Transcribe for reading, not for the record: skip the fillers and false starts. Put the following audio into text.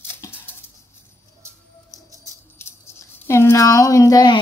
And now in the